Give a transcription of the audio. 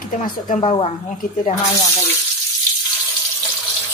Kita masukkan bawang yang kita dah mayak tadi.